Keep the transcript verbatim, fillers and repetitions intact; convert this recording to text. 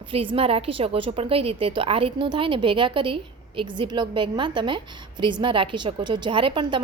ફ્રીઝમાં રાખી શકો છો. પણ કઈ રીતે? તો આ રીતનું થાય ને ભેગા કરી એક ઝીપલોક બેગમાં તમે ફ્રીઝમાં રાખી શકો છો. જ્યારે પણ તમારે.